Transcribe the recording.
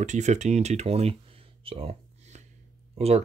T15, T20. So Ozark.